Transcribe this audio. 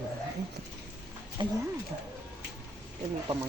Ayan. Ano pa.